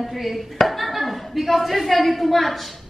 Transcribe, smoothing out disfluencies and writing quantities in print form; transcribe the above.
Three. Because there's gonna be too much.